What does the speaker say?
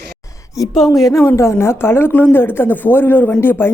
இப்போ அவங்க என்ன பண்ணுறாங்கன்னா, கடலுக்குள்ளேருந்து எடுத்து அந்த 4 வீலர் வண்டியை.